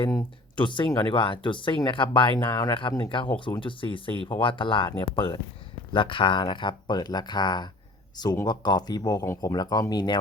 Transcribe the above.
เป็นจุดซิ่งก่อนดีกว่า จุดซิ่งนะครับ buy now นะครับ 1960.44 เพราะว่าตลาดเนี่ยเปิด ราคานะครับ เปิดราคาสูงกว่ากรอบ Fibo ของผม แล้วก็มีแนว